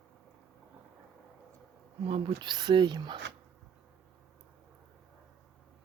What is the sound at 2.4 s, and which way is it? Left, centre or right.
Speech, right.